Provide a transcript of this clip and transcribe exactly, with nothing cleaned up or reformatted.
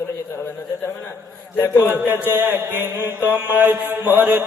যেতে হবে না, যেতে হবে না? দেখো একদিন তোমায় মরতে।